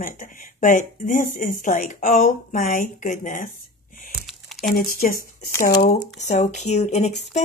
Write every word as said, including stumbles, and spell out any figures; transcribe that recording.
But this is like, oh my goodness. And it's just so, so cute. And especially